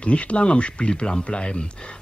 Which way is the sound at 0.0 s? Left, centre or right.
Left.